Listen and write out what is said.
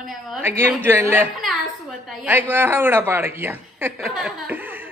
આ ગેમ જોઈને લે. હરખના આંસુ હતા. આ એક હાવડા પાડ ગયા.